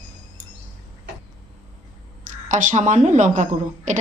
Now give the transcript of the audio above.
আর সামান্য লঙ্কা গুঁড়ো। এটা।